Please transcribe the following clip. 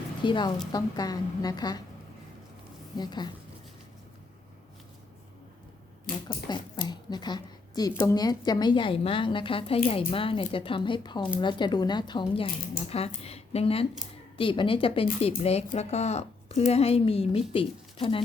ที่เราต้องการนะคะ เนี่ยค่ะ แล้วก็แปะไปนะคะ จีบตรงนี้จะไม่ใหญ่มากนะคะ ถ้าใหญ่มากเนี่ยจะทำให้พองแล้วจะดูหน้าท้องใหญ่นะคะ ดังนั้นจีบอันนี้จะเป็นจีบเล็กแล้วก็เพื่อให้มีมิติเท่านั้น